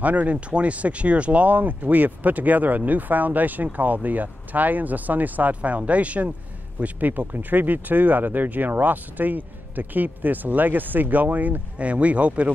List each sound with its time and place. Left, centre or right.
0.0 s speech: right